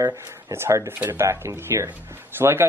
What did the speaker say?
It's hard to fit it back into here. So like I